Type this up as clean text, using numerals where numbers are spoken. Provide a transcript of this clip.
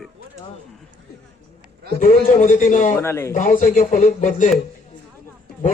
2च्या मदतीनं धावसंख्या फलक बदलेल.